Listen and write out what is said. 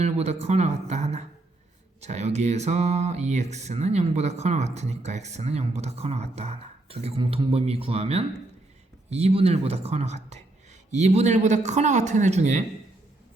1보다 크거나 같다 하나. 자, 여기에서 2x는 0보다 크거나 같으니까 x는 0보다 크거나 같다 하나. 두 개 공통범위 구하면 2분의 1보다 크거나 같아. 2분의 1보다 크거나 같은 애 중에.